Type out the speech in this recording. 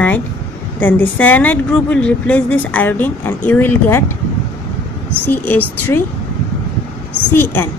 Then the cyanide group will replace this iodine and you will get CH3CN.